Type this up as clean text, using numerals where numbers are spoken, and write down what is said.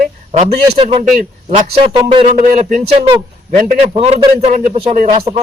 రద్దు చేసినటువంటి 1,92,000 పింఛన్లు వెంటనే పునరుద్ధరించాలని చెప్పేసి ఈ రాష్ట్ర.